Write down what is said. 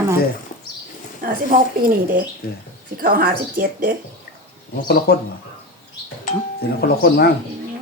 เด้ 56 ปีนี้เด้ เด้ สิเข้า57เด้ มันคนละคนบ่ สิคนละคนมั้ง